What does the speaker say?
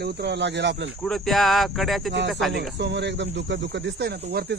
उतरावं लागेल आपल्याला. कुठं त्या कड्याच्या तिथं खाली का? समोर एकदम धुकं धुकं दिसतंय ना, तो वरती.